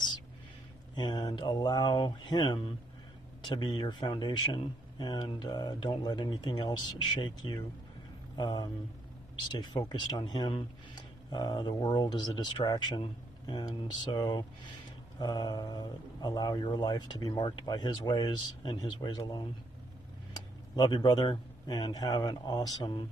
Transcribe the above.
And allow Him to be your foundation, and don't let anything else shake you. Stay focused on Him. The world is a distraction, and so allow your life to be marked by His ways and His ways alone. Love you, brother, and have an awesome